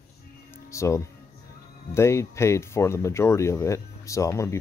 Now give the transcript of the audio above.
So they paid for the majority of it. So I'm going to be